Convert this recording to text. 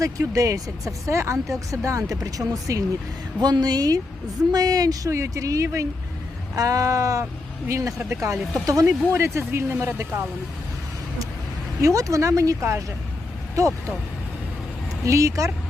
Q10 – це все антиоксиданти, причому сильні. Вони зменшують рівень вільних радикалів. Тобто вони борються з вільними радикалами. І от вона мені каже, тобто лікар.